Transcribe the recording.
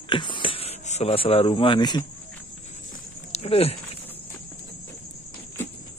Sela-sela rumah nih. Aduh.